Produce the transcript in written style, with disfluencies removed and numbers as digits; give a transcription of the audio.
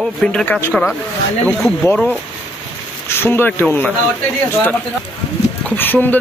প্রিন্টের কাজ করা এবং খুব বড় সুন্দর একটা ওড়না, খুব সুন্দর।